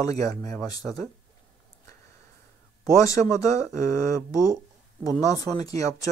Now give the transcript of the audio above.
Gelmeye başladı. Bu aşamada bundan sonraki yapacak.